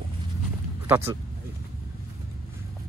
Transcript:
2つ。